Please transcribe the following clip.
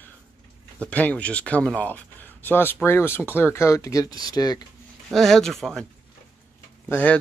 The paint was just coming off. So I sprayed it with some clear coat to get it to stick. The heads are fine. The heads.